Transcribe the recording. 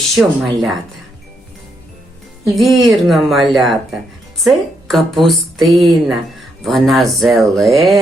Що, малята? Вірно, малята, це капустина. Вона зелена.